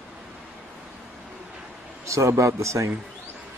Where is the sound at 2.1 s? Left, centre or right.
Right.